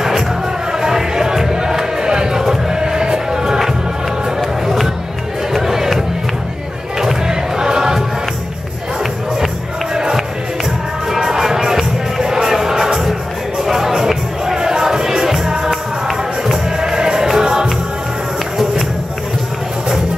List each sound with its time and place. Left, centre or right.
0.7 s music: centre
1.5 s crowd: centre
2.4 s choir: centre
2.8 s music: right
5.5 s music: centre
7.0 s crowd: centre
11.1 s music: centre
16.8 s music: right